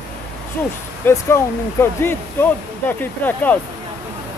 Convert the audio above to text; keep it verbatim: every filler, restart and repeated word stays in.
Sus, pe scaun încălzit, tot, dacă e prea cald.